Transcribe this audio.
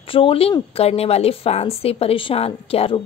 Trolling करने वाले fans से परेशान। क्या?